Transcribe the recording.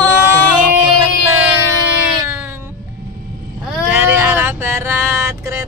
Menang. Dari arah barat kereta.